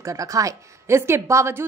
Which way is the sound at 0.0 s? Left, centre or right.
Right.